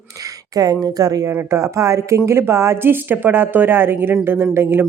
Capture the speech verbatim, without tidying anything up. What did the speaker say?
കിഴങ്ങ് കറിയാണ് കേട്ടോ. അപ്പോൾ ആർക്കെങ്കിലും ബാജി ഇഷ്ടപ്പെടാത്തവരാരെങ്കിലും ഉണ്ടെന്നുണ്ടെങ്കിലും.